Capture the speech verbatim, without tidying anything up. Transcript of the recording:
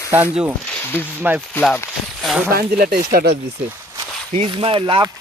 Sanju, this is my love. O Tanzil একটা status দিছে, he is my love.